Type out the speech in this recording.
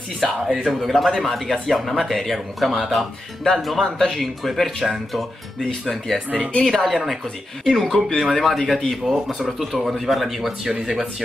Si sa, è risaputo che la matematica sia una materia comunque amata dal 95% degli studenti esteri. In Italia non è così. In un compito di matematica tipo, ma soprattutto quando si parla di equazioni, disequazioni,